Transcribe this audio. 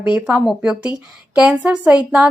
બેફામ ઉપયોગથી કેન્સર સહિતના.